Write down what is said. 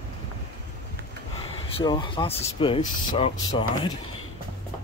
So lots of space outside.